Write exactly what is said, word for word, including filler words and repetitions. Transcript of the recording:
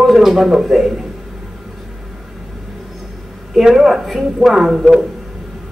Cose non vanno bene. E allora fin quando